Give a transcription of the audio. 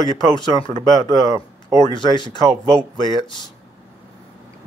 You post something about an organization called VoteVets.